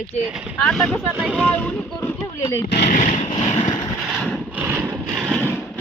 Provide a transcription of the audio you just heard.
आता कसं आता हे वाळवून हे करून ठेवलेलं इथं.